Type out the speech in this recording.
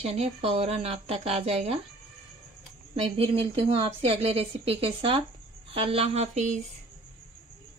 है फ़ौरन आप तक आ जाएगा। मैं फिर मिलती हूँ आपसे अगले रेसिपी के साथ। अल्लाह हाफिज़।